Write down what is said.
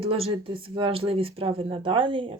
Відложити важливі справи надалі.